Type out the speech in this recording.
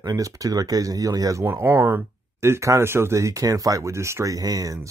In this particular occasion, he only has one arm. It kind of shows that he can fight with just straight hands.